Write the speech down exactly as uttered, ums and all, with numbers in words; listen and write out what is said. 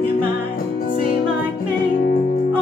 You might see like me.